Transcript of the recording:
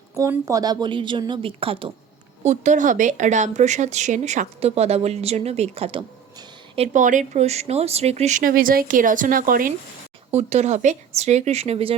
কোন পদাবলীর জন্য বিখ্যাত? উত্তর হবে রামপ্রসাদ সেন শাক্ত পদাবলীর জন্য বিখ্যাত। এর পরের প্রশ্ন, শ্রীকৃষ্ণ বিজয় কে রচনা করেন? উত্তর হবে শ্রীকৃষ্ণ বিজয়।